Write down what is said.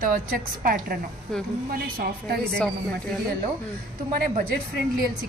Cheques pattern. ತುಂಬಾನೇ soft ಆಗಿದೆ material. ತುಂಬಾನೇ ಬಜೆಟ್ ಫ್ರೆಂಡ್ಲಿಯಲ್ಲಿ.